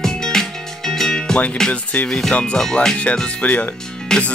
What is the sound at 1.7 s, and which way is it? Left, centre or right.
Speech, left.